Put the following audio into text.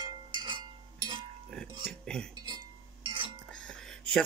Сейчас.